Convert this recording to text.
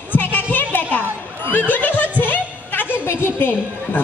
ছ্যাঁকা খেয়ে বেকা। দ্বিতীয়টি হচ্ছে কাজের বেটি প্রেম।